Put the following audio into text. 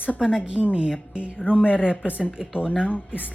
Sa panaginip, rumerepresent ito ng